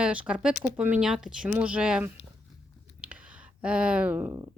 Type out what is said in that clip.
Шкарпетку поміняти, чи може.